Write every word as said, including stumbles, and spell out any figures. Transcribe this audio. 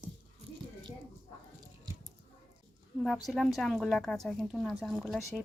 ভাবছিলাম জামগুলা কাঁচা, কিন্তু না, জামগুলা সেই।